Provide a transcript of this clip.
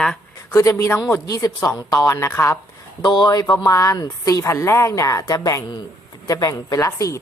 นะคือจะมีทั้งหมด 22 ตอนนะครับ โดยประมาณ 4 แผ่นแรกเนี่ยจะแบ่งเป็นละ 4